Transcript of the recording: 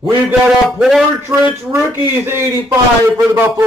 We've got a Portraits Rookies 85 for the Buffalo